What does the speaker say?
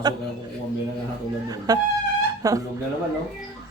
Kaya kukuha na na tulad doon. Tulog na naman, no?